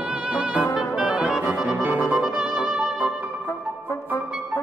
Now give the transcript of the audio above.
(no speech)